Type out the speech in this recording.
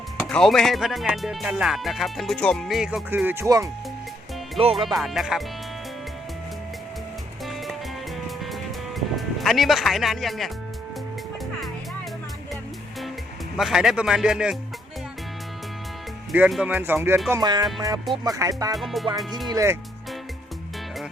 เขาไม่ให้พนักงานเดินตลาดนะครับ ท่านผู้ชมนี่ก็คือช่วงโรคระบาดนะครับ อันนี้มาขายนานหรือยังเนี่ย มาขายได้ประมาณเดือน มาขายได้ประมาณเดือนหนึ่ง 2 เดือน เดือนประมาณ2 เดือนก็มาปุ๊บมาขายปลาก็มาวางที่นี่เลย